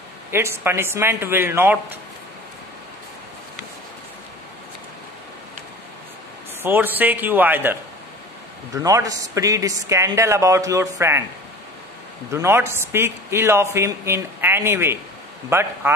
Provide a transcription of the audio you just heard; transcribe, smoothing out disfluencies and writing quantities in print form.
Its punishment will not forsake you either. Do not spread scandal about your friend. Do not speak ill of him in any way, but